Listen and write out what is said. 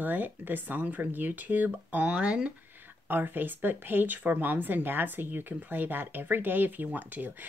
Put the song from YouTube on our Facebook page for moms and dads so you can play that every day if you want to.